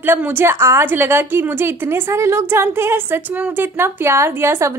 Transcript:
मतलब मुझे आज लगा कि मुझे इतने सारे लोग जानते हैं, सच में मुझे इतना प्यार दिया सब।